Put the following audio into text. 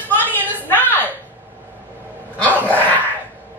Funny and it's not. I'm high.